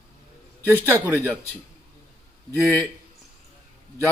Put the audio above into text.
চেষ্টা করে যাচ্ছি যে।